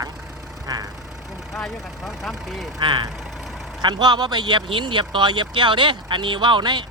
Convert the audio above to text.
คุ้มค่าอยู่กัน2-3 ปี คันพ่อว่าไปเหยียบหินเหยียบต่อเหยียบแก้วเด้ อันนี้เว้าใน